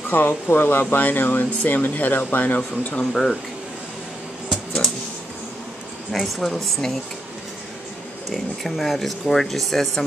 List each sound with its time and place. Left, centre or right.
0.1 s speech: left
0.8 s speech: left
3.1 s speech: centre
6.1 s speech: centre
8.6 s speech: centre